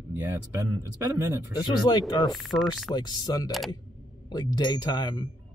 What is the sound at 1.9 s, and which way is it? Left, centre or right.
Speech, centre.